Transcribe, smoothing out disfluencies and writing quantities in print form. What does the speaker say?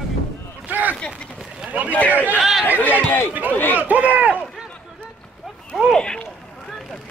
Tommy!